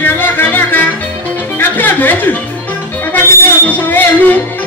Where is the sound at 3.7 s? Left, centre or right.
Left.